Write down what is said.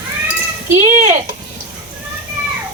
কি?